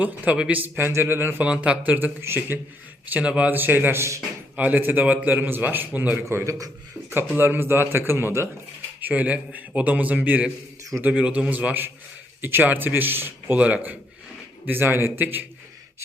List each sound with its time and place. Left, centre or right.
0.3 s a man's voice: centre
1.5 s a man's voice: centre; by 2.6 s right
3.1 s a man's voice: centre
3.5 s a man's voice: right
6.1 s a man's voice: right
7.3 s a man's voice: right
9.0 s a man's voice: right
13.6 s a man's voice: centre
14.7 s a man's voice: right